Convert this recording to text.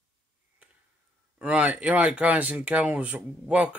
Right, you alright guys and girls, welcome.